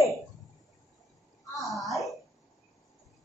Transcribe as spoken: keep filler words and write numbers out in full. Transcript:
I.